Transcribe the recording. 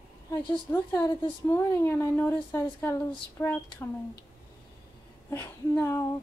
I just looked at it this morning and I noticed that it's got a little sprout coming. Now,